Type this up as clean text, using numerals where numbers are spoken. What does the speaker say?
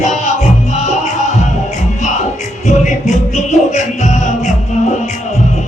అమ్మా, తొలి పొద్దులు గన్నావమ్మా.